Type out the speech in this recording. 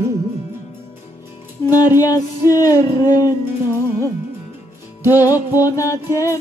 Naria serena, dopo una.